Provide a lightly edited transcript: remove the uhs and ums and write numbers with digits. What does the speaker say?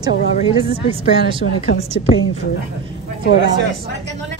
Tell Robert he doesn't speak Spanish when it comes to paying for $4.